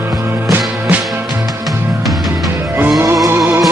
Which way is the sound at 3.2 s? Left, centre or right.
Right.